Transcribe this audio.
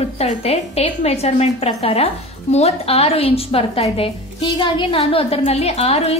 ಸುತ್ತಳತೆ tape measurement ಪ್ರಕಾರ 36 inch ಬರ್ತಾ ಇದೆ. ಹೀಗಾಗಿ ನಾನು ಅದರಲ್ಲಿ 6.